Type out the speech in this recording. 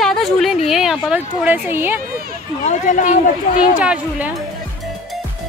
ज़्यादा झूले नहीं है यहाँ पर, बस थोड़े से ही हैं, तीन चार झूले हैं।